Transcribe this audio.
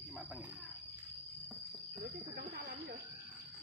Iki mateng iki. Lho, iki godhong salam ya.